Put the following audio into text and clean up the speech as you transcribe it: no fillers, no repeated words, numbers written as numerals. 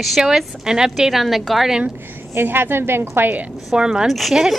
Show us an update on the garden. It hasn't been quite 4 months yet.